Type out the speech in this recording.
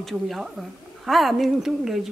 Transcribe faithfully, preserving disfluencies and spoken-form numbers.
仲有，喺下面中嚟。